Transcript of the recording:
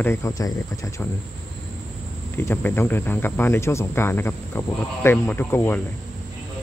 ได้เข้าใจในประชาชน ที่จำเป็นต้องเดินทางกลับบ้านในช่วงสงกรานต์นะครับขบวนรถเต็มหมดทุกขบวนเลย